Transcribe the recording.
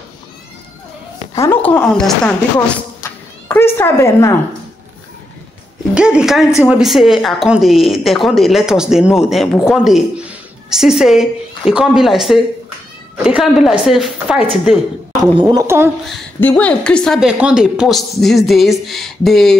I no come understand because Christabel now get the kind thing wey be say I come dey, they come dey let us dey know, then we come dey see say e come be like say fight dey. We no come the way Christabel come dey post these days, dey.